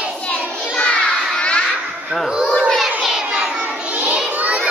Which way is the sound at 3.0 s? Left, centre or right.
Centre.